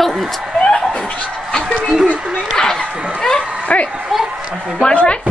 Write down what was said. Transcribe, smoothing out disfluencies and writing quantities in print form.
Potent. All right. Want to try?